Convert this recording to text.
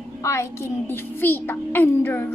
I can defeat the Ender.